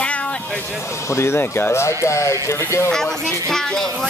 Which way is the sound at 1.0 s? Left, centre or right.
Left.